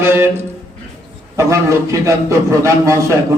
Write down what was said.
তখন লক্ষ্মীকান্ত প্রধান মহাশয় এখন।